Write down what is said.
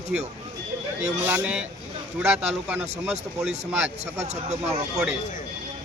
થયો. એ હુમલાને ચુડા તાલુકાનો સમસ્ત કોળી સમાજ સખત શબ્દોમાં વખોડે છે.